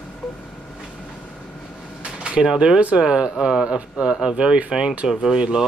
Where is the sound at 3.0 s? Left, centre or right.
Right.